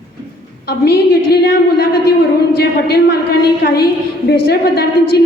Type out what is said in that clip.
आम्ही घेतलेल्या मुलाखतीवरून जे हॉटेल मालकांनी काही भेसळ पदार्थांची.